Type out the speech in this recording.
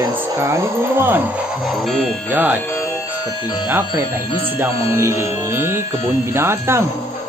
Keren sekali teman-teman. Tuh, lihat. Sepertinya kereta ini sedang mengelilingi kebun binatang.